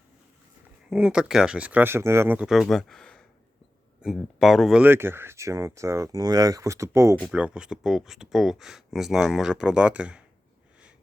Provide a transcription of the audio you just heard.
Ну, таке щось. Краще б, мабуть, купив би пару великих, чим це. Ну, я їх поступово купляв, поступово, поступово. Не знаю, може, продати.